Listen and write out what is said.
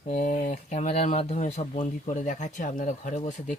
ক্যামেরার মাধ্যমে সব বন্দি করে দেখাচ্ছি, আপনারা ঘরে বসে।